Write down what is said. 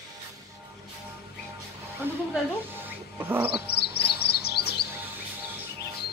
हाँ।